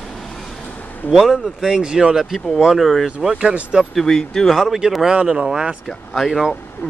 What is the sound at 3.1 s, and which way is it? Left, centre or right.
Speech, centre.